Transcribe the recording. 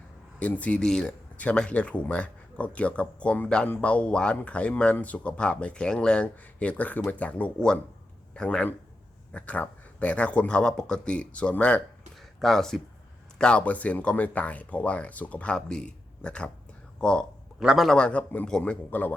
NCD เนี่ยใช่ไหมเรียกถูกไหมก็เกี่ยวกับความดันเบาหวานไขมันสุขภาพไม่แข็งแรง เหตุก็คือมาจากโรคอ้วน ทั้งนั้น นะครับ แต่ถ้าคนภาวะปกติส่วนมาก 99%ก็ไม่ตาย เพราะว่าสุขภาพดีนะครับ ก็ระมัดระวังครับเหมือนผมเนี่ยผมก็ระวัง